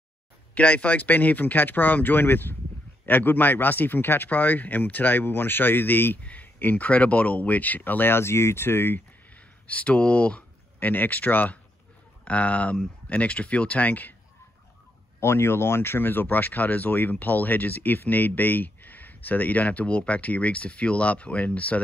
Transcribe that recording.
G'day folks, Ben here from Catch Pro. I'm joined with our good mate Rusty from Catch Pro, and today we want to show you the Incredibottle, which allows you to store an extra fuel tank on your line trimmers or brush cutters or even pole hedges if need be, so that you don't have to walk back to your rigs to fuel up, and so